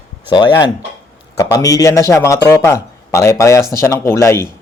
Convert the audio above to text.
So ayan, kapamilya na siya mga tropa. Pare-parehas na siya ng kulay.